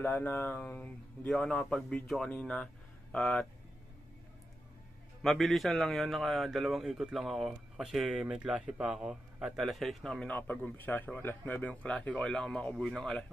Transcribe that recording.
Wala nang, hindi ako nakapag-video kanina at mabilisan lang yon, naka dalawang ikot lang ako kasi may klase pa ako at alas 6 na kami nakapag-umpisa, so alas 9 yung klase ko, kailangan makabuhay ng alas.